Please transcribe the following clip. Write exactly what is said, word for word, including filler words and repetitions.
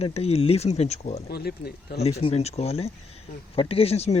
అంటే ఈ లీఫ్ని పెంచుకోవాలి. లీఫ్ని. లీఫ్ని పెంచుకోవాలి. ఫర్టిగేషన్స్.